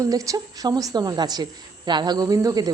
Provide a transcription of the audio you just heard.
দেখছো, সমস্ত আমার গাছের, রাধা গোবিন্দকে দেবো।